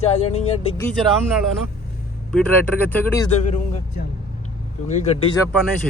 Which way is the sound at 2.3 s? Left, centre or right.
Centre.